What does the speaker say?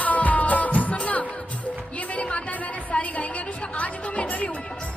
सुनना, ये मेरी माता बहनें सारी गाएंगे। अनुष्का आज तो मैं इधर ही हूँ।